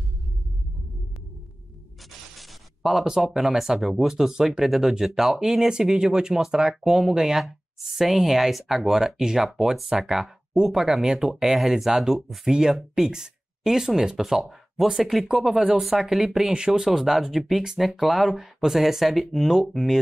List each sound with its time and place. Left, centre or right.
2.3 s speech: centre